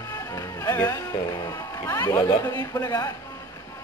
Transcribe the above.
Guest sa Eat Bulaga. Welcome to Eat Bulaga.